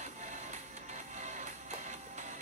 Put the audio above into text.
(no speech)